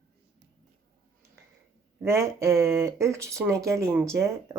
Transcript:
Ve ölçüsüne gelince.